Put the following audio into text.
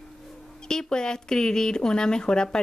Y puede adquirir una mejor apariencia.